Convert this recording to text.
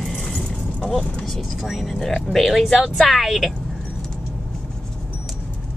Oh, she's playing in the... Bailey's outside!